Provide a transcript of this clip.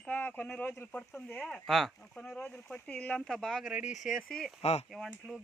ఇంకా కొన్ని రోజులు పడుతుంది. కొన్ని రోజులు పట్టి ఇల్లంతా బాగా రెడీ చేసి వంటలు.